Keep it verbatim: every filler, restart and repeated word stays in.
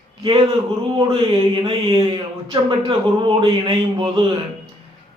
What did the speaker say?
கேது குருவோடு இணை, உச்சம் பெற்ற குருவோடு இணையும் போது.